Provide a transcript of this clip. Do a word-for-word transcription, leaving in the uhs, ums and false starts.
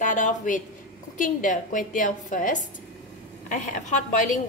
Start off with cooking the Kuay Teow first. I have hot boiling.